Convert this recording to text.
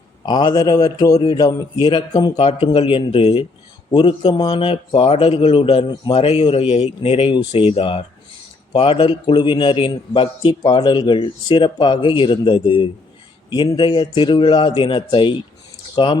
ஆதரவற்றோரிடம் இரக்கம் காட்டுங்கள் என்று உருக்கமான பாடல்களுடன் மறையுரையை நிறைவு செய்தார். பாடல் குழுவினரின் பக்தி பாடல்கள் சிறப்பாக இருந்தது. இன்றைய திருவிழா தினத்தை.